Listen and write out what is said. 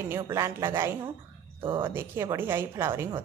New plant लगाई हूँ, तो देखिए बढ़िया ही फ्लावरिंग होता।